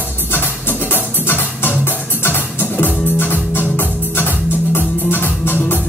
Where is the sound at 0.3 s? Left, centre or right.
Left.